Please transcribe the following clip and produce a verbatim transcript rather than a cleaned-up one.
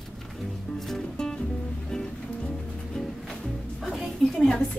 Okay, you can have a seat.